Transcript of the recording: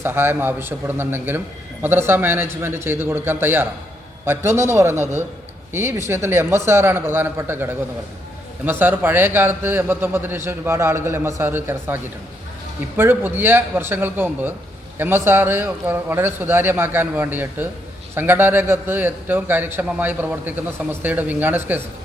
സഹായം ആവശ്യപ്പെടുന്നുണ്ടെങ്കിലും മദ്രസ മാനേജ്മെൻറ്റ് ചെയ്തു കൊടുക്കാൻ തയ്യാറാണ്. മറ്റൊന്നെന്ന് പറയുന്നത് ഈ വിഷയത്തിൽ MSR ആണ് പ്രധാനപ്പെട്ട ഘടകമെന്ന് പറയുന്നത്. MSR പഴയ കാലത്ത് 89-ന് ശേഷം ഒരുപാട് ആളുകൾ MSR കരസ്ഥമാക്കിയിട്ടുണ്ട്. ഇപ്പോഴും പുതിയ വർഷങ്ങൾക്ക് മുമ്പ് MSR വളരെ സുതാര്യമാക്കാൻ വേണ്ടിയിട്ട് സംഘടനാ രംഗത്ത് ഏറ്റവും കാര്യക്ഷമമായി പ്രവർത്തിക്കുന്ന സമസ്തയുടെ വിങ്ങാണ് SKS.